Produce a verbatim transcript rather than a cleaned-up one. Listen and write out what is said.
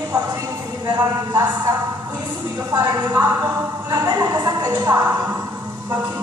Quattrini che mi verranno in tasca, voglio subito fare al mio babbo una bella casacca di panno. Ma che